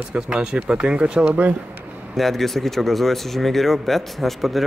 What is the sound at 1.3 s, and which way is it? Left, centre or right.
Speech, right.